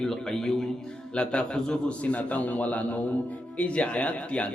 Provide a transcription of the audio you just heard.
কাইয়ুম লা তাখুযুহু সিনাতান ওয়ালা নাওম, এই যে আয়াতটি।